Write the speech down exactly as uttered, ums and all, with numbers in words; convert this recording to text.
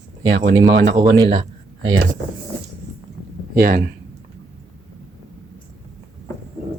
Ayan, kung ano yung mga nakuha nila. Ayan. Ayan.